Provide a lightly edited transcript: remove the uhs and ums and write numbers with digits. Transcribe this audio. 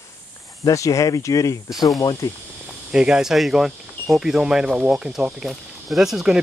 This your heavy duty, the full Monty. Hey guys, how you going? Hope you don't mind if I walk and talk again. But this is going to